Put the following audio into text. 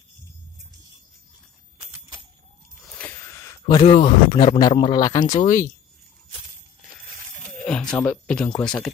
Waduh, benar-benar melelahkan cuy. Sampai pegang gua sakit.